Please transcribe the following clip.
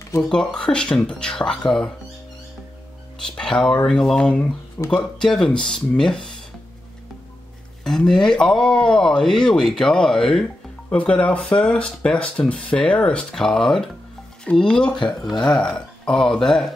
We've got Christian Petracca just powering along. We've got Devon Smith. And there, oh, here we go. We've got our first best and fairest card. Look at that. Oh, that